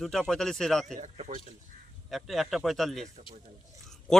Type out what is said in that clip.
2টা 45-এ রাতে, 1টা 45।